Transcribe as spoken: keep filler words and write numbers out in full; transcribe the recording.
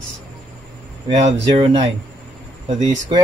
We have zero nine. So the square